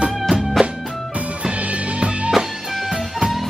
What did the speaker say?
(no speech)